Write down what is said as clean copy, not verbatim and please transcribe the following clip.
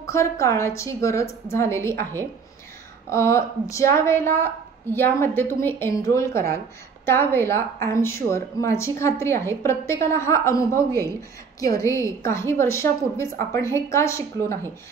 खरोखर काळाची गरज झालेली आहे. ज्या वेळेला यामध्ये तुम्ही एनरोल कराल त्यावेळेला I am sure, माझी खात्री आहे प्रत्येकाला हा अनुभव येईल की अरे, काही वर्षापूर्वीच आपण हे का शिकलो नाही.